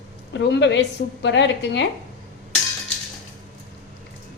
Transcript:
ரொம்பவே சூப்பராக இருக்குங்க.